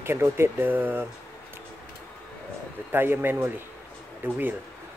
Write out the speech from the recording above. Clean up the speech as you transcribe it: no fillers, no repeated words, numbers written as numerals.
Can rotate the tire manually, the wheel.